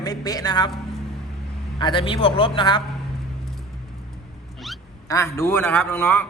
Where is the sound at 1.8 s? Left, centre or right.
Centre.